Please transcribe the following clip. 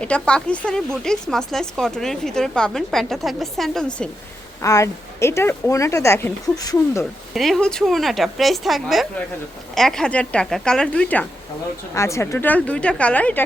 এটা পাকিস্তানি বুটিক্স মাসলাইজ কটনের ভিতরে পাবেন। প্যান্টটা থাকবে স্যান্টন সিল্ক। আর এটার ওড়নাটা দেখেন খুব সুন্দর। এই হচ্ছে ওড়নাটা, প্রাইস থাকবে 1000 টাকা। কালার দুইটা, আচ্ছা টোটাল দুইটা কালার। এটা।